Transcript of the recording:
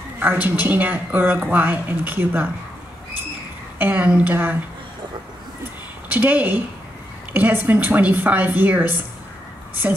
Argentina, Uruguay, and Cuba. And today, it has been 25 years since